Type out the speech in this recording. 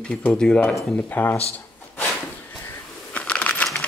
People do that in the past.